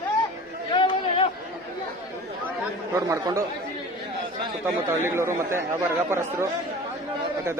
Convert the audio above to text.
Load ಮಾಡಿಕೊಂಡು ಸುತ್ತಮುತ್ತ ಹಳ್ಳಿಗಳವರು ಮತ್ತು ವ್ಯಾಪಾರಸ್ಥರು ಮತ್ತು.